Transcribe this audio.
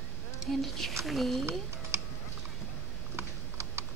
And a tree.